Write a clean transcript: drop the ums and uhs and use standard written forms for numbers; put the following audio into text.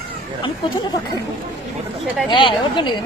আমি প্রচন্ড টক খাই। হ্যাঁ, ওর জন্যই।